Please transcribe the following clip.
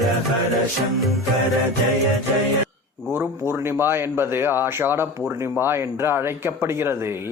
ஹர சங்கர ஜெய ஜெய. குரு பூர்ணிமா என்பது ஆஷாட பூர்ணிமா என்று அழைக்கப்படுகிறது.